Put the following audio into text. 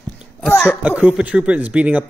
A Koopa Troopa is beating up